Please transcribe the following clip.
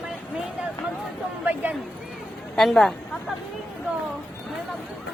May magsusumba dyan. Saan ba? Kapag linggo, may magsusumba.